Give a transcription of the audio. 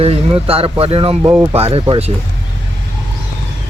એનું તાર પરિણામ બહુ ભારે પડશે.